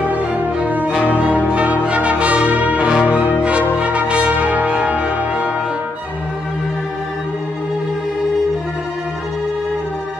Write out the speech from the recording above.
(no speech)